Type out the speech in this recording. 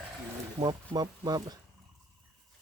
มับมับมับ